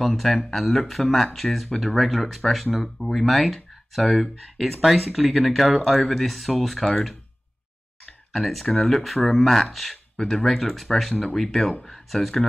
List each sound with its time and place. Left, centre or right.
0.0 s speech: centre
8.3 s speech: centre
9.4 s speech: centre
10.1 s speech: centre
10.4 s speech: centre